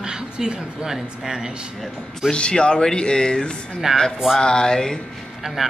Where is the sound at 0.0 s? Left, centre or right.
Centre.